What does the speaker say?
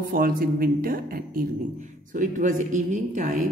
Falls in winter and evening. So it was evening time.